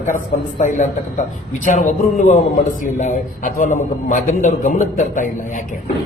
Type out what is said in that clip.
ಸರ್ಕಾರ ಸ್ಪಂದಿಸ್ತಾ ಇಲ್ಲ ಅಂತಕ್ಕಂಥ ವಿಚಾರ ಒಬ್ರು ಮಂಡಿಸಲಿಲ್ಲ ಅಥವಾ ನಮಗೆ ಮಾಧ್ಯಮದವರು ಗಮನಕ್ಕೆ ತರ್ತಾ ಇಲ್ಲ, ಯಾಕೆ?